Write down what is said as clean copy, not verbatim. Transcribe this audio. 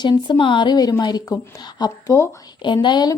മാറി വരുമായിരിക്കും. അപ്പോൾ എന്തായാലും.